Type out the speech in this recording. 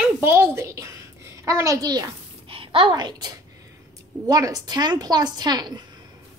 I'm Baldi. I have an idea. Alright. What is 10 plus 10?